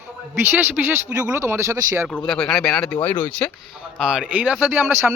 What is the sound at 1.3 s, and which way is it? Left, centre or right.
Speech, right.